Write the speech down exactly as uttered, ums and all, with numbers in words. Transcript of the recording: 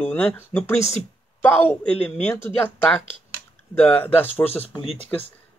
né, no principal elemento de ataque da, das forças políticas.